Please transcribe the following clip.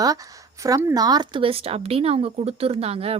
From north west அப்படின்னு அவங்க கொடுத்துருந்தாங்க.